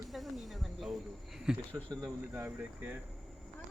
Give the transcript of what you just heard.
ನೀವೇ ಬಂದಿದ್ದು. ಹೌದು. ಎಷ್ಟು ವರ್ಷದಿಂದ ಬಂದಿದ್ದ ಆ ವಿಡಿಯೋಕ್ಕೆ?